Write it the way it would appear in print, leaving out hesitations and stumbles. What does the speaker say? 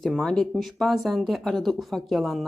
İstimal etmiş, bazen de arada ufak yalanlar.